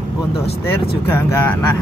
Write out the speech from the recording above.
Untuk setir juga nggak.